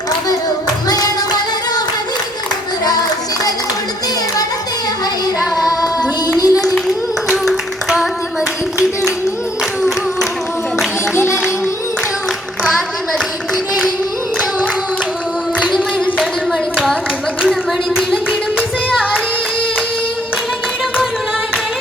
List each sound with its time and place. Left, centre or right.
5.4 s child singing: centre
6.3 s a sound: left
6.7 s singing: centre
11.1 s music: left
15.7 s a sound: centre
17.4 s clapping: centre